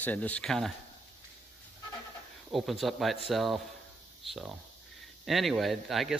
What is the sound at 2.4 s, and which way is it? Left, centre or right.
Speech, centre.